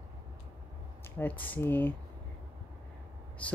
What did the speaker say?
Let's see. So